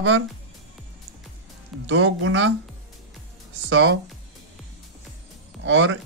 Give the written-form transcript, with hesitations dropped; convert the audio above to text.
2 गुना 100 और।